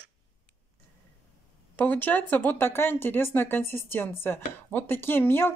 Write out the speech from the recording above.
Получается вот такая интересная консистенция. Вот такие мелкие.